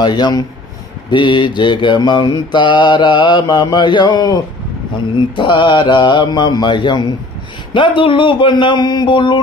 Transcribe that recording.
బీజగమంతారామమయం అంతారామమయం. నదులు వనంబులు.